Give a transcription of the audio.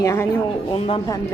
Ya hani ondan pembe.